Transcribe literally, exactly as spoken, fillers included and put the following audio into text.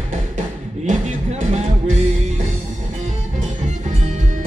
If you come my way.